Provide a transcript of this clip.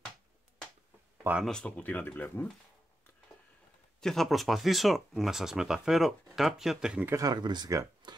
Πάνω στο κουτί να τη βλέπουμε. Και θα προσπαθήσω να σας μεταφέρω κάποια τεχνικά χαρακτηριστικά.